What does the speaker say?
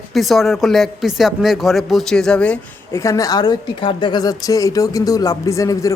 এক piece order করলে এক পিসে আপনার ঘরে পৌঁছে যাবে। এখানে আরও একটি খাট দেখা যাচ্ছে, এটাও কিন্তু লাভ ডিজাইনের ভিতরে।